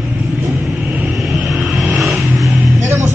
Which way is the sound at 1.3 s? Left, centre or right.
Centre.